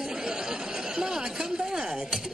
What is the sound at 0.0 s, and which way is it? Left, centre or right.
Chatter, right.